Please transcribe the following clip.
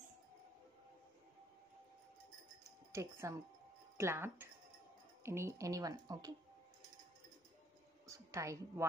Take some cloth, anyone, okay. So tie one.